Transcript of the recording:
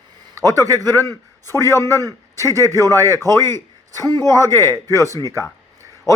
어떻게 그들은 소리 없는 체제 변화에 거의 성공하게 되었습니까?